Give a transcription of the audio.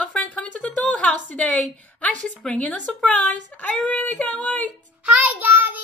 A friend coming to the dollhouse today, and she's bringing a surprise. I really can't wait. Hi, Gabby.